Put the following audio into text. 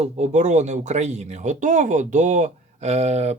Оборони України готово до